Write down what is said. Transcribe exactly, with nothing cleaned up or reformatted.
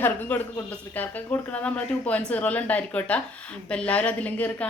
എല്ലാവർക്കും കൊടുക്കും. കുടുംബശ്രീക്കാർക്കൊക്കെ കൊടുക്കണത് നമ്മൾ ടു പോയിന്റ് സീറോയിൽ ഉണ്ടായിരിക്കോട്ടെ. അപ്പം എല്ലാവരും അതിലും കയറി.